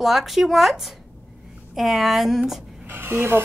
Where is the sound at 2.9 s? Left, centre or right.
Right.